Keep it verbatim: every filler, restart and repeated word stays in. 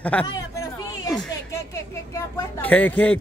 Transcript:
Vaya, pero sí, este, ¿qué, qué, qué, qué apuesta? ¿Qué, qué,